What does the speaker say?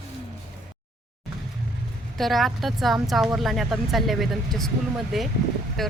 तर आत्ताच आमचा आवरला आणि आता मी चालले वेदांतच्या स्कूलमध्ये. तर.